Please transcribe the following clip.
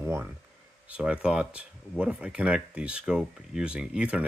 1. So I thought, what if I connect the scope using Ethernet?